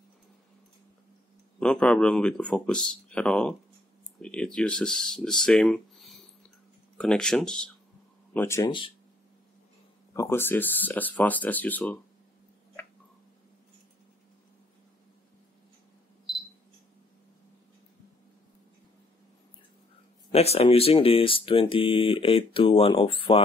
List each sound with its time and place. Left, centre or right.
1.6 s speech: centre
10.1 s speech: centre
20.2 s speech: left